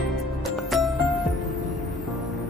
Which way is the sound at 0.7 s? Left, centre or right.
Centre.